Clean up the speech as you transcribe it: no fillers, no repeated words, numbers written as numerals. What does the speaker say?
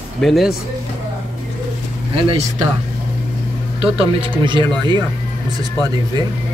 Beleza? Ela está totalmente com gelo aí, ó. Como vocês podem ver.